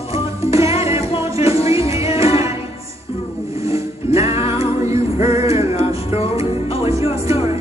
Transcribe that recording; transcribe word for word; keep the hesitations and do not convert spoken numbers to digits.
Daddy, won't you treat me right? Now you've heard our story. Oh, it's your story.